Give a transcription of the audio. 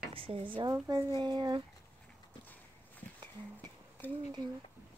Is over there. Dun, dun, dun, dun.